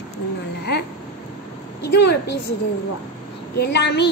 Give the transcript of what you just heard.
அதனால இதுவும் ஒரு பீஸ் 20 ரூபா. எல்லாமே.